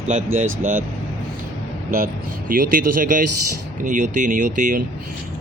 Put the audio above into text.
Flat guys, flat. Flat. UT to siya guys. Kini UT, ni UT yun.